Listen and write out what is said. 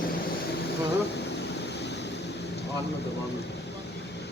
Hı hı. Anladım, anladım.